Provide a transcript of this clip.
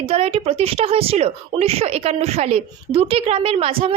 বিদ্যালয়টি প্রতিষ্ঠা হয়েছিল 1951 সালে। দুটি গ্রামের মাঝামাঝি।